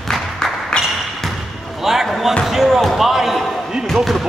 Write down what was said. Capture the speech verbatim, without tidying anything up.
Black one zero, body. You even go for the ball.